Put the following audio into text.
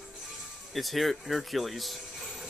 It's Hercules.